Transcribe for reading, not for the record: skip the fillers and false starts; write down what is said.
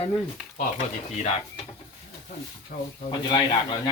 พ่อสิตีดาก พ่อจะไล่ดากเรา